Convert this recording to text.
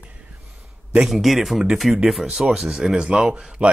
They can get it from a few different sources. And as long,